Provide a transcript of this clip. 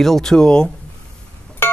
Needle tool.